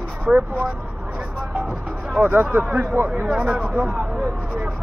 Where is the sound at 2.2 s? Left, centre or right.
Right.